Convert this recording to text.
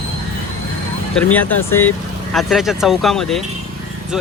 तर मी आता असे आचऱ्याच्या चौकामध्ये जो.